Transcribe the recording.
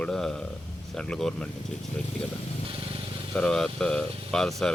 కూడా central government నుంచి వచ్చిన వ్యక్తి కదా. తర్వాత పార్థసారథి.